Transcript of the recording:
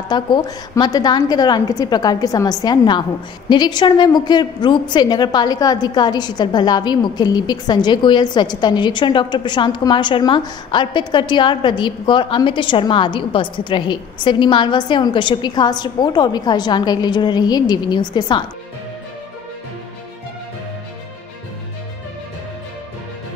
को मतदान के दौरान किसी प्रकार की समस्या न हो। निरीक्षण में मुख्य रूप से नगरपालिका अधिकारी शीतल भलावी, मुख्य लिपिक संजय गोयल, स्वच्छता निरीक्षण डॉक्टर प्रशांत कुमार शर्मा, अर्पित कटियार, प्रदीप गौर, अमित शर्मा आदि उपस्थित रहे। सिवनी मालवा से उनका कश्यप की खास रिपोर्ट। और भी खास जानकारी के लिए जुड़े रहिए डीवी न्यूज के साथ।